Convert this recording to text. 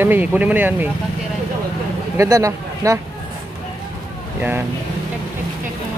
Mi, kunin mo na yan, Mi. Ang ganda na. Na. Yan. Check, check, check.